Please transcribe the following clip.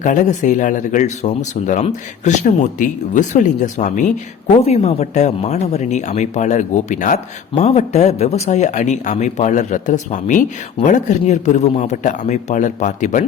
கழக செயலாளர்கள் சோமசுந்தரம், கிருஷ்ணமூர்த்தி, விஸ்வலிங்கசுவாமி, கோவை மாவட்ட மாணவரணி அமைப்பாளர் கோபிநாத், மாவட்ட விவசாய அணி அமைப்பாளர் ரத்னசுவாமி, வழக்கறிஞர் பிரிவு மாவட்ட அமைப்பாளர் பார்த்திபன்,